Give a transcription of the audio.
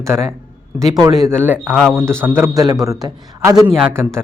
ಅಂತಾರೆ. ದೀಪಾವಳಿಯಲ್ಲೇ ಆ ಒಂದು ಸಂದರ್ಭದಲ್ಲೇ ಬರುತ್ತೆ. ಅದನ್ನು ಯಾಕಂತಾರೆ?